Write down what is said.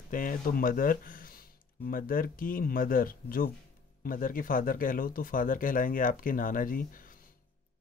हैं तो mother, mother की मदर, जो मदर के फादर कह लो, तो फादर कहलाएंगे आपके नाना जी।